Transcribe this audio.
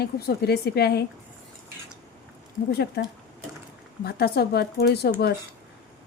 खूप सोपी रेसिपी आहे, बघू शकता, भातासोबत, पोळीसोबत.